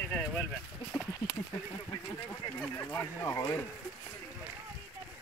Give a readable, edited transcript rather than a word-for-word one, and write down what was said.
Se devuelven. No, joder.